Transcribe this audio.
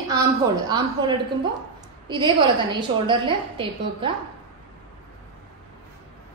Arm hole എടുക്കുമ്പോൾ ഇതേപോലെ തന്നെ ഈ ഷോൾഡറിൽ ടേപ്പ് വെക്കുക.